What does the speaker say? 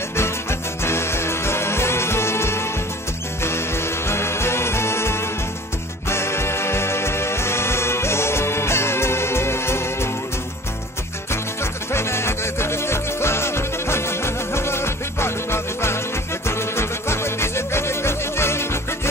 (no speech)